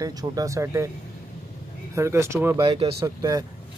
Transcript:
है, छोटा सेट है, हर कस्टमर बाय कर सकता है।